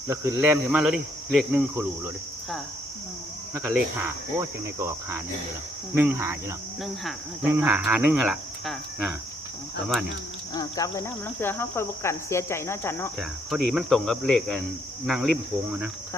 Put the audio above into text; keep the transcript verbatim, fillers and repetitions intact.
แล้วขึ้นแล่นขึ้นมาแล้วดิเลขหนึ่งคูรูเลยดิ ค่ะ แล้วก็เลขหาโอ้จังไดก็ออกหาหนึ่งอยู่แล้วหนึ่งหาอยู่แล้ว หนึ่งหา หนึ่งหาหาหนึ่งอะล่ะ ค่ะ อ่าประมาณเนี้ย เออกลับไปนะมันลางเทื่อเฮาค่อยบ่กันเสียใจเนาะอาจารย์เนาะ จ้ะพอดีมันตรงกับเลขอันนั่งริมโขงอะนะ